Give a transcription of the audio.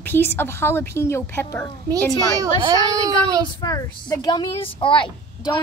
Piece of jalapeno pepper. Me too. Let's try the gummies first. The gummies? All right. Don't.